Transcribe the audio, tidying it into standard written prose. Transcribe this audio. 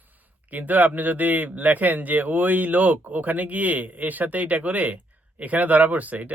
কিন্তু আপনি যদি লেখেন যে ওই লোক ওখানে গিয়ে এর সাথে এটা করে এখানে ধরা পড়ছে, এটা।